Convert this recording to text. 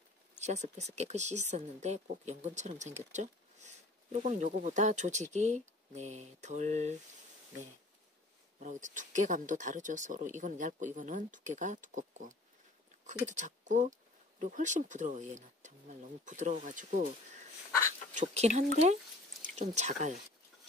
씨앗을 빼서 깨끗이 씻었는데 꼭 연근처럼 생겼죠? 요거는 요거보다 조직이 덜, 뭐라고 해야 돼, 두께감도 다르죠. 서로. 이거는 얇고 이거는 두께가 두껍고 크기도 작고 그리고 훨씬 부드러워요. 얘는 정말 너무 부드러워가지고 좋긴 한데 좀 작아요.